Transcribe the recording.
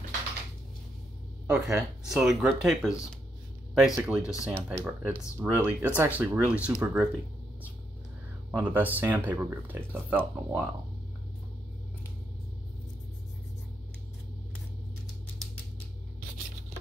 Okay, so the Griptape is basically just sandpaper. It's actually really super grippy. It's one of the best sandpaper grip tapes I've felt in a while.